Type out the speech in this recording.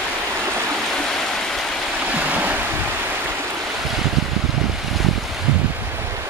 (no speech)